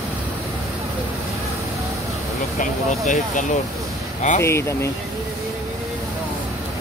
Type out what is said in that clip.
Los calurotes el calor. ¿Ah? Sí, también.